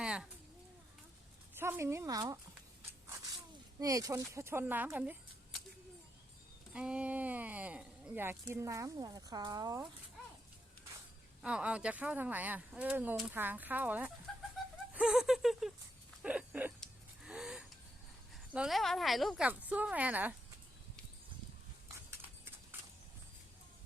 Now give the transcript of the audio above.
อะ ชอบมินนี่เมาส์ นี่ชนชนน้ำกันดิ เอออยากกินน้ำเหมือนเขา เอาจะเข้าทางไหนอ่ะ เอองงทางเข้าแล้ว เราได้มาถ่ายรูปกับซูเปอร์แมนเหรอ?